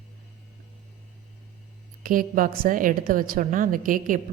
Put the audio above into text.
cake பாக்ஸை எடுத்து வச்சோன்னா அந்த கேக் எப்படி